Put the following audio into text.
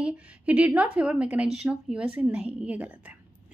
He did not favour mechanisation of USA, नहीं, ये गलत है।